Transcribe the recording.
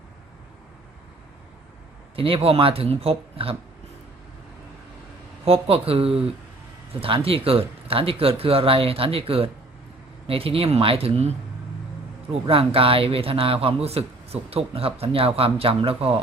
ทีนี้พอมาถึงภพนะครับ ภพก็คือ สถานที่เกิด สถานที่เกิดคืออะไร สถานที่เกิด ในที่นี้หมายถึง รูปร่างกายเวทนาความรู้สึกสุขทุกข์นะครับ สัญญาความจำแล้วก็